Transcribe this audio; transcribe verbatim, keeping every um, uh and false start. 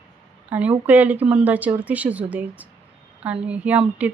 आणि उकळी आली की मंद आचेवरती शिजू द्यायचं. आणि ही आमटी.